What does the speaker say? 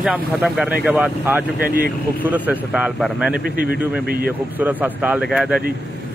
शाम ख़त्म करने के बाद आ चुके हैं जी एक खूबसूरत से स्टॉल पर। मैंने पिछली वीडियो में भी ये खूबसूरत सा स्टॉल दिखाया था जी।